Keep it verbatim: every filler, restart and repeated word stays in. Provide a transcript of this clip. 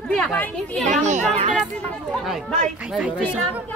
Via, in fila. Vai, vai, vai, tesoro.